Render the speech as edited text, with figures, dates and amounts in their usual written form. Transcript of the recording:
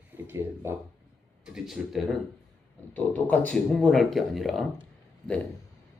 이렇게 막 부딪힐 때는 또 똑같이 흥분할 게 아니라, 네.